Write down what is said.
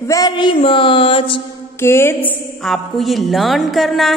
Very much. Kids, आपको ये learn करना।